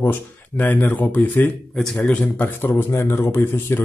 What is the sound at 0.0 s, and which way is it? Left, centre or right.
Speech, left.